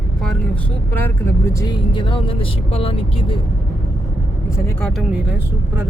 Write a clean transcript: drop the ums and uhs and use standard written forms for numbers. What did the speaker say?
பாருங்கள், சூப்பராக இருக்குது இந்த பிரிட்ஜு. இங்கே தான் வந்து அந்த ஷிப்பெல்லாம் நிற்கிது. சரியாக காட்ட முடியல. சூப்பராக.